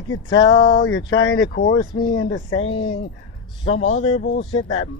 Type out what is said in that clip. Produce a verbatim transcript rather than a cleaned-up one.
Could tell you're trying to coerce me into saying some other bullshit that.